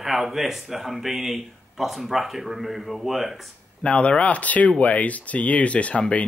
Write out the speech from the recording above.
How this, the Hambini bottom bracket remover, works. Now there are two ways to use this Hambini